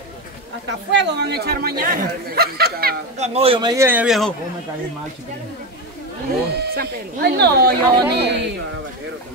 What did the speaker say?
Hasta fuego van a echar mañana. Gran hoyo me viene, viejo. Me caí mal, chiquillo. Ay, no, Johnny.